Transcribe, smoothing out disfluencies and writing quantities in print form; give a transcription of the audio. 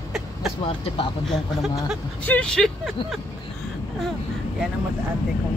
Mas maarte pa ako dyan ko naman. Shush! Yan ang mas ate kong.